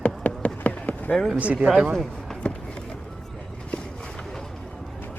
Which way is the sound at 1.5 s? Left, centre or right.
Right.